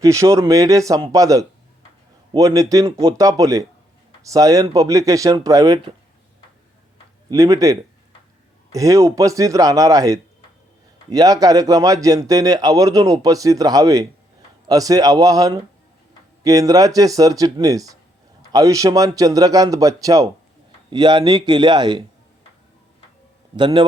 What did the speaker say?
किशोर मेढे संपादक व Nitin कोतापले, Sion publication private limited हे उपस्थित राहणार आहेत. या कार्यक्रमात जनतेने आवर्जून उपस्थित राहावे असे आवाहन केंद्राचे सरचिटणीस आयुष्यमान चंद्रकांत बच्छाव यांनी केले आहे. धन्यवाद.